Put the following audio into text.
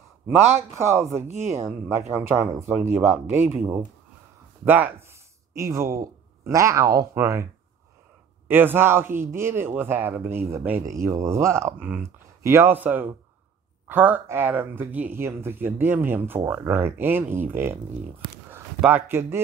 Not because, again, like I'm trying to explain to you about gay people, that's evil now, right? Is how he did it with Adam and Eve that made it evil as well. He also hurt Adam to get him to condemn him for it, right? And Eve and Eve. By condemning